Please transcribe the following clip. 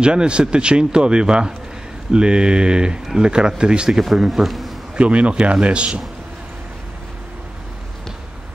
Già nel Settecento aveva le caratteristiche più o meno che ha adesso.